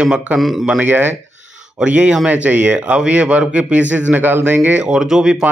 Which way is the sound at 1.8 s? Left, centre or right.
Centre.